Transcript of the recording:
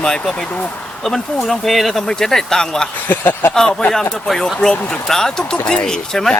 ม่ๆก็ไปดูเออมันพูดทั้งเพแล้วทำไมจะได้ตังค์วะ อ้าวพยายามจะไปอบรมศึกษาทุก ๆ ที่ใช่ไหม